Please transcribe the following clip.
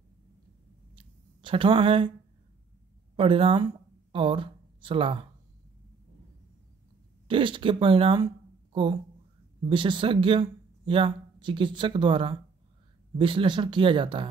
छठवां है परिणाम और सलाह। टेस्ट के परिणाम को विशेषज्ञ या चिकित्सक द्वारा विश्लेषण किया जाता है।